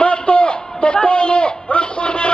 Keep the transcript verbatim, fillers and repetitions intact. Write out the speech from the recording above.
Надто до повну.